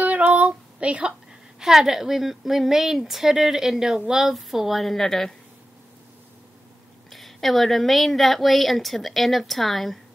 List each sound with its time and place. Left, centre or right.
0.0 s female singing: right
1.6 s a woman's voice: centre
7.1 s a woman's voice: centre